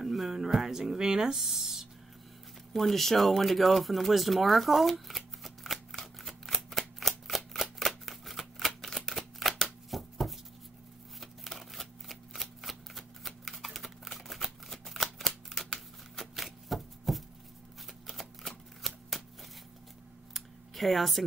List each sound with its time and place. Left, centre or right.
0.0 s speech: centre
2.7 s speech: centre
5.9 s shuffling cards: centre
9.8 s a sound: centre
11.1 s shuffling cards: centre
20.3 s computer keyboard: centre